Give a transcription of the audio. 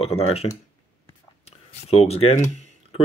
Like on that actually. Florges again.